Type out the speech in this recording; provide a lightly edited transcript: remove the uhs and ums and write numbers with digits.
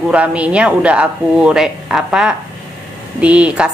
Guraminya udah aku dikasih.